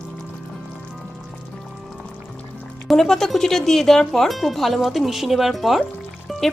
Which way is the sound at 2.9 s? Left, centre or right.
Centre.